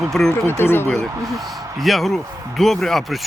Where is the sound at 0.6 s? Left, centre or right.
Left.